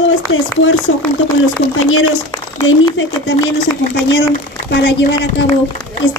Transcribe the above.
Este esfuerzo junto con los compañeros de MIFE que también nos acompañaron para llevar a cabo este